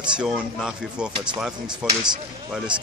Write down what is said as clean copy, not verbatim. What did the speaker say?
Nach wie vor verzweiflungsvoll ist, weil es